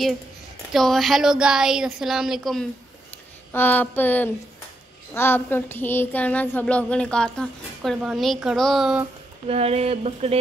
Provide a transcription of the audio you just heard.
तो hello guys, अस्सलाम वालेकुम। आप तो ठीक है ना? सब लोगों ने कहा था कुर्बानी करो, भेड़े बकरे।